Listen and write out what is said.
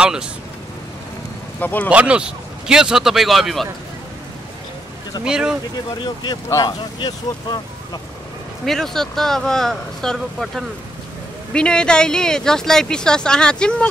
आउनुहोस्, भन्नुहोस् के छ तपाईँको अभिमत? मेरो सोच त अब सर्वप्रथम विनय दाइले जसलाई विश्वास आँखा चिम्म।